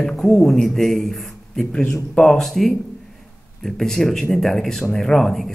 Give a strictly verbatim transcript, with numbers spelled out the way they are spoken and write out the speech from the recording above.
Alcuni dei, dei presupposti del pensiero occidentale che sono erronei.